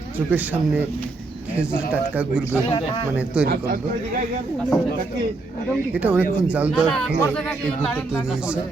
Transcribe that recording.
চোখের সামনে খেজুর টাটকা গুড় মানে তৈরি করলো। এটা অনেকক্ষণ জাল দেওয়ার ফলে এই গুড়টা তৈরি হয়েছে।